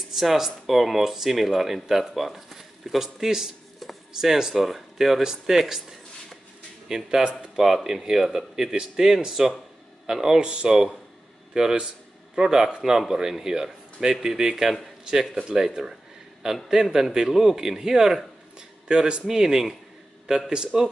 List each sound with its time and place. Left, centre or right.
0.1 s speech: centre
3.8 s a sound: centre
4.2 s a man's voice: centre
12.4 s a man's voice: centre